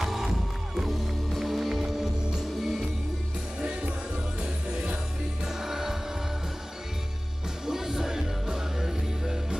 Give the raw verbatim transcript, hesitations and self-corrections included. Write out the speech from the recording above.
Recuerdos desde África, un sueño con el Liverpool.